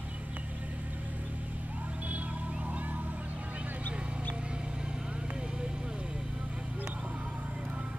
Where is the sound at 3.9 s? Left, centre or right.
Right.